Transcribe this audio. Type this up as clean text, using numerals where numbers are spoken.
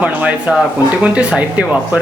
बनवायचा, कोणते कोणते साहित्य वापर.